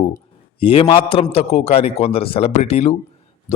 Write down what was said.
ఏమాత్రం తక్కువ కాని కొందరు సెలబ్రిటీలు.